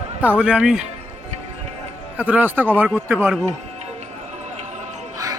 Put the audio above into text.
তাহলে আমি এতটা রাস্তা কভার করতে পারবো।